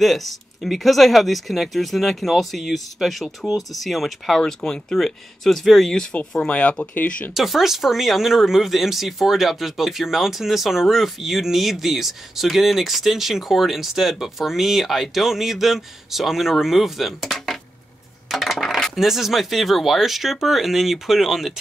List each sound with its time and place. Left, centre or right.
0.0 s speech: centre
4.4 s speech: centre
6.4 s speech: left
7.3 s speech: centre
18.3 s coin: centre
18.9 s speech: centre